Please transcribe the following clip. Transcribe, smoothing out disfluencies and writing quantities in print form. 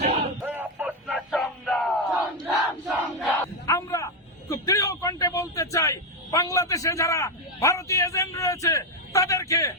আমরা খুব দৃঢ় কণ্ঠে বলতে চাই, বাংলাদেশে যারা ভারতীয় এজেন্ট রয়েছে তাদেরকে।